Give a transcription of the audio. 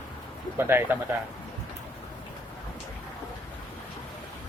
บันไดธรรมดา